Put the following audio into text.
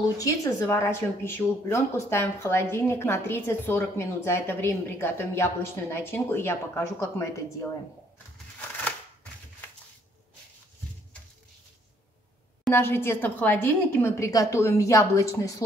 Получиться, заворачиваем пищевую пленку, ставим в холодильник на 30-40 минут. За это время приготовим яблочную начинку, и я покажу, как мы это делаем. Наше тесто в холодильнике, мы приготовим яблочный слой.